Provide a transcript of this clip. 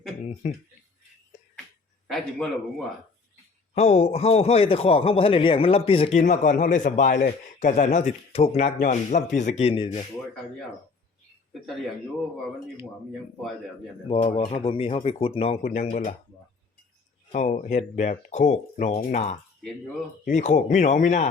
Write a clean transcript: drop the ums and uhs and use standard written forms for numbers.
ขายถิ่มหมดแล้วบ่งัว เฮาเฮ็ดแต่คอก เฮาบ่ทันได้เลี้ยง มันลัมปีสกินมาก่อน เฮาเลยสบายเลย กะซั้นเฮาสิทุกข์หนักย้อนลัมปีสกินนี่เด้ โอ้ย คราวเดียว เป็นตาเลี้ยงอยู่ เพราะว่ามันมีหัว มีหยังปล่อยแบบเลี้ยงแบบ บ่ เฮาบ่มี เฮาไปขุดหนองขุดหยังเบิดล่ะ บ่ เฮาเฮ็ดแบบโคกหนองนา เห็นอยู่ มีโคก มีหนอง มีนา